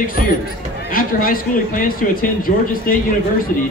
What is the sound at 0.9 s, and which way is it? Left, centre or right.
Speech, left.